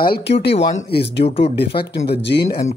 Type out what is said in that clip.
LQT1 is due to defect in the gene